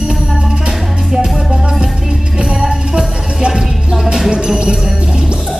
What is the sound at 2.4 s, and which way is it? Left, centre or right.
Music, right.